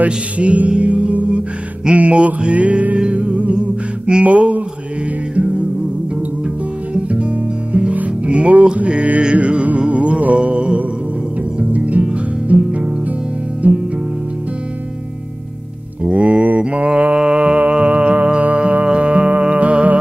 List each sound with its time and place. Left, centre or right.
0.0 s music: right
16.1 s music: right
16.6 s mantra: right
17.6 s music: right